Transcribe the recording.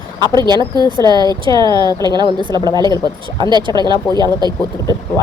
அப்புறம் எனக்கு சில எச்ச கிளைங்கெல்லாம் வந்து சில பல வேலைகள் பார்த்துச்சு. அந்த எச்ச கிளைங்கெல்லாம் போய் அங்கே கை கோத்துக்கிட்டு.